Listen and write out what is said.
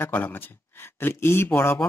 Column আছে। তাহলে এই বরাবর।